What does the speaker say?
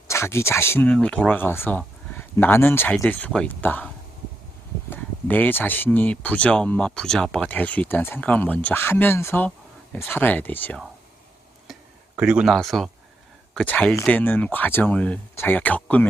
자기 자신으로 돌아가서 나는 잘 될 수가 있다. 내 자신이 부자 엄마, 부자 아빠가 될 수 있다는 생각을 먼저 하면서 살아야 되죠. 그리고 나서 그 잘 되는 과정을 자기가 겪으면.